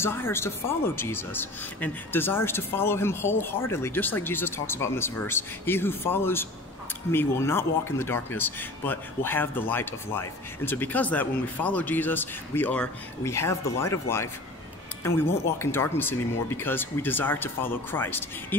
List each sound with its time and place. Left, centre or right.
0.0 s speech: centre